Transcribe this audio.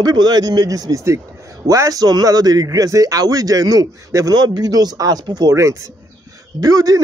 People don already make this mistake. While some now don dey regret say, I wish dem know, dem for no build those house put for rent. Building.